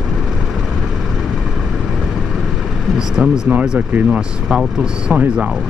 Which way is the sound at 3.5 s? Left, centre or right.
Right.